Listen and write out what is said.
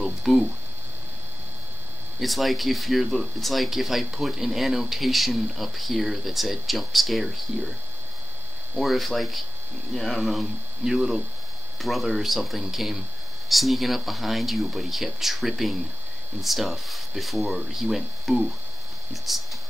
Boo. It's like if I put an annotation up here that said jump scare here. Or if, like, I don't know, your little brother or something came sneaking up behind you, but he kept tripping and stuff before he went boo. It's